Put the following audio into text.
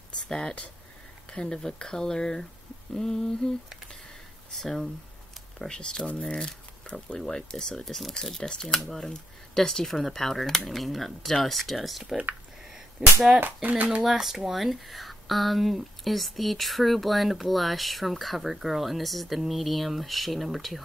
It's that kind of a color. So, brush is still in there. Probably wipe this so it doesn't look so dusty on the bottom. Dusty from the powder. I mean, not dust, dust, but there's that. And then the last one is the TruBlend Blush from CoverGirl, and this is the medium shade number